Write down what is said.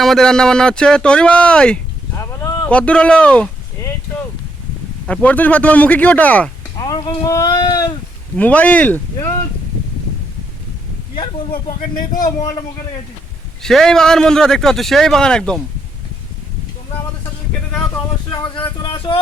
আমাদের রান্না বান্না হচ্ছে। তরি ভাই, কতদূর হলো? আর পরিতোষ ভাই, তোমার মুখে কি ওটা? মোবাইল। কি আর বলবো, পকেট নেই তো, মোবাইলটা মুখে রেখেছি। সেই বাগান বন্ধুরা দেখতে পাচ্ছ, সেই বাগান একদম। তোমরা আমাদের সাথে কেটে যাও তো অবশ্যই আমাদের সাথে চলে আসো।